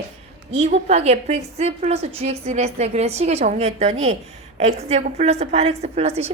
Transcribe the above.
2 곱하기 fx 플러스 gx를 했어요. 그래서 식을 정리했더니 x제곱 플러스 8x 플러스